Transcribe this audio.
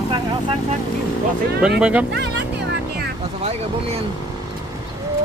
สั่งเอาสั่งสั่ง เบิ่งเบิ่งครับ ได้แล้วเดี๋ยวเนี่ย ปลาสวายกับบ่แม่น